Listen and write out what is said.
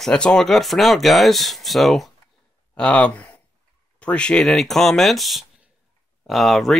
That's all I got for now, guys. So, appreciate any comments.